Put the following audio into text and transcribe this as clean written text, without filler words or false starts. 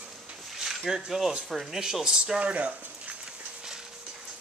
Here it goes for initial startup.